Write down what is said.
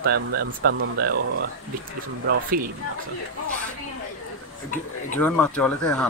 En spännande och liksom bra film också. Grundmaterialet är han.